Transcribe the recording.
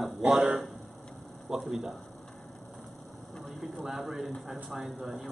Of water. What can be done? Well, you could collaborate and try to find the